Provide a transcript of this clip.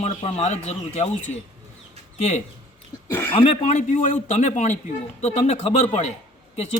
પણ મારે જરૂર કહેવું છે કે અમે પાણી પીવો એવું તમે પાણી પીવો તો તમને ખબર પડે કે.